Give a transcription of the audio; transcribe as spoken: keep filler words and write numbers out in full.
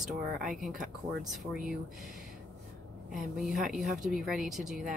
Store. I can cut cords for you, and but you, ha you have to be ready to do that.